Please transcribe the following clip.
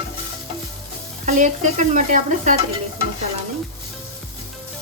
ખાલી 1 સેકન્ડ માટે આપણે સાતરી લઈશું મસાલાને.